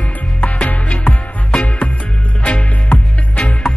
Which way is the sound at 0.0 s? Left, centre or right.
Left.